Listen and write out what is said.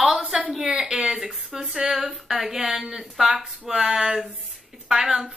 All the stuff in here is exclusive. Again, this box was, it's bi-monthly.